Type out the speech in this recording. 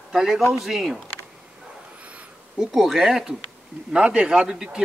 Tá legalzinho. O correto, nada errado de tirar.